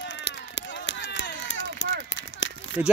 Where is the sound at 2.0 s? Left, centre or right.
Left.